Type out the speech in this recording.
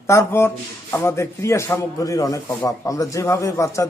তারপর আমাদের ক্রীড়া সামগ্রীর অনেক অভাব। আমরা যেভাবে বাচ্চা।